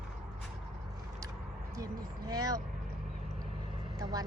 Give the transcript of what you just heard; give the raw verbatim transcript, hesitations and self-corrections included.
เย็นอีกแล้ว ตะวัน